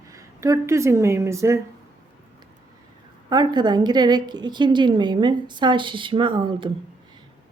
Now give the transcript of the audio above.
4 düz ilmeğimizi arkadan girerek ikinci ilmeğimi sağ şişime aldım.